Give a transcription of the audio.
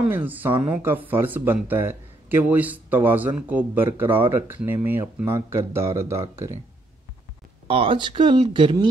इंसानों का फ़र्ज़ बनता है कि वो इस तवाज़ुन को बरकरार रखने में अपना किरदार अदा करें। आजकल गर्मी।